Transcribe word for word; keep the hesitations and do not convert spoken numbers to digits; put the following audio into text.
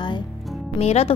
है। मेरा तो।